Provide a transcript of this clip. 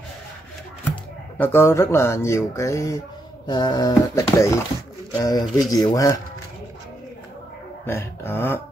Nó có rất là nhiều cái đặc trị vi diệu ha. Nè, đó.